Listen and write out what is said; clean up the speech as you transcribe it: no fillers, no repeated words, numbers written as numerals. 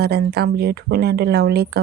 అంతా beautiful and lovely.